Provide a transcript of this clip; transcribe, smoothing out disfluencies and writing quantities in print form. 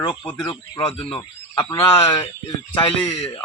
রোগ প্রতিরোধ করার জন্য আপনারা চাইলে।